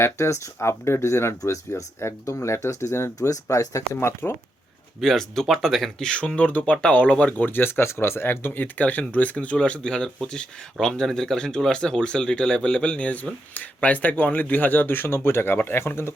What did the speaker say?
Latest update designer dress viewers, একদম latest designer dress, price থাকছে মাত্র। ভিউয়ার্স, দুপাট্টা দেখেন কি সুন্দর দুপাট্টা, all over gorgeous কাজ করা আছে। একদম ঈদ কালেকশন ড্রেস কিন্তু চলে আসছে, 2025 রমজান ঈদের কালেকশন চলে আসছে, wholesale retail available, নিয়ে আসবেন। প্রাইস থাকবে অনলি 2290 টাকা। বাট এখন কিন্তু।